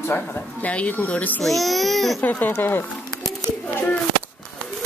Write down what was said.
Sorry about that. Now you can go to sleep.